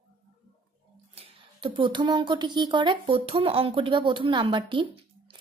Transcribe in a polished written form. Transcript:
তো প্রথম অঙ্কটি কি করে? প্রথম অঙ্কটি বা প্রথম নাম্বারটি।